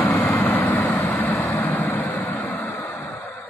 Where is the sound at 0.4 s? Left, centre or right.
Left.